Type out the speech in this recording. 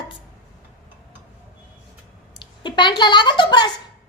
ते पॅन्टला लागल तो ब्रश.